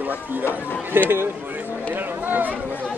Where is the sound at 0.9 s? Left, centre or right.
Right.